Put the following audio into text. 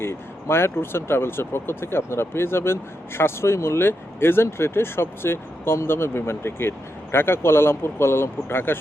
Maya tours and ট্রাভেলসের পক্ষ থেকে আপনারা পেয়ে যাবেন সাশ্রয়ী মূল্যে এজেন্ট রেটে সবচেয়ে কম দামে বিমান ticket. Dhaka Kuala Lumpur, Kuala Lumpur Dhaka.